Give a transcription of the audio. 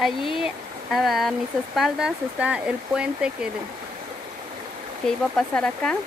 Allí a mis espaldas está el puente que iba a pasar acá.